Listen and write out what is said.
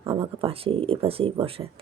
আমাকে পাশেই এপাশেই বসায়।